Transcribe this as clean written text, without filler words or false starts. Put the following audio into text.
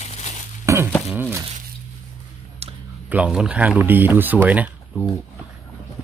กล่องค่อนข้างดูดีดูสวยนะดู